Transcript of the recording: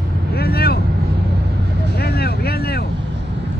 Bien, Leo. Bien, Leo, bien, Leo.